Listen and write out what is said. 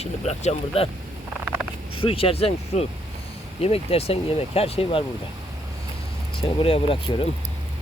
Şimdi bırakacağım burada. Su içersen su. Yemek dersen yemek. Her şey var burada. Seni buraya bırakıyorum.